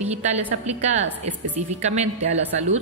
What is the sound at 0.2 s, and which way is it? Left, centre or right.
A woman's voice, centre.